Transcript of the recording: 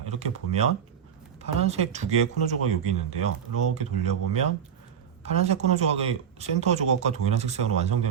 이렇게 보면 파란색 두 개의 코너 조각이 여기 있는데요. 이렇게 돌려보면 파란색 코너 조각의 센터 조각과 동일한 색상으로 완성된.